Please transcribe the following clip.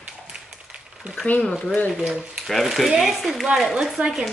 The cream looks really good. Grab a cookie. This is what it looks like in